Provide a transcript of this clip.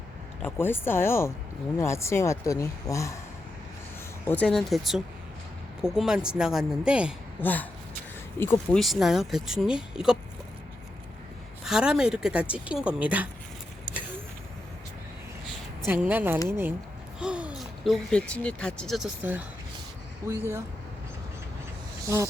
라고 했어요. 오늘 아침에 왔더니 와, 어제는 대충 보고만 지나갔는데 와, 이거 보이시나요? 배춧잎? 이거 바람에 이렇게 다 찢긴 겁니다. 장난 아니네요. 여기 배춧잎 다 찢어졌어요. 보이세요? 와.